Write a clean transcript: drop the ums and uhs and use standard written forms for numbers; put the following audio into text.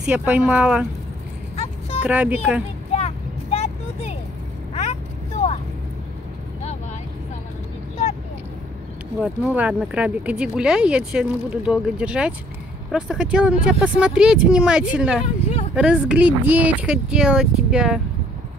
Я поймала крабика. Да туды. А кто? Давай, кто первый? Вот, ну ладно, крабик, иди гуляй, я тебя не буду долго держать. Просто хотела на тебя посмотреть внимательно, разглядеть хотела тебя.